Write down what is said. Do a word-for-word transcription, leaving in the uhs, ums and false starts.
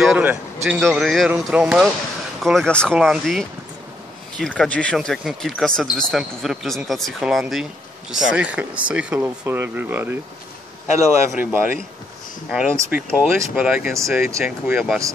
Jerun, dzień dobry, Jeroen Trommel, kolega z Holandii. Kilkadziesiąt, jak nie kilkaset występów w reprezentacji Holandii. Just Tak. say, say hello for everybody. Hello everybody. I don't speak Polish, but I can say dziękuję bardzo.